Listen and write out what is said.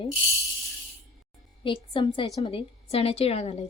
1 चमचा याच्यामध्ये चण्याची डाळ घालायची.